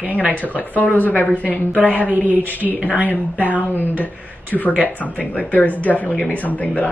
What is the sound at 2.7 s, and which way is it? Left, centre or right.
A woman's voice, left.